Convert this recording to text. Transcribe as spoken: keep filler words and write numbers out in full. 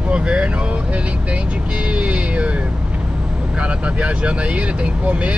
O governo, ele entende que o cara tá viajando aí, ele tem que comer.